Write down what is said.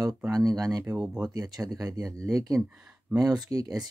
पुराने गाने पे वो बहुत ही अच्छा दिखाई दिया। लेकिन मैं उसकी एक ऐसी